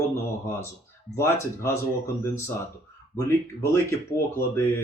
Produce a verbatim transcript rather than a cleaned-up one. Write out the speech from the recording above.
Природного газу, двадцять відсотків газового конденсату. Великі поклади.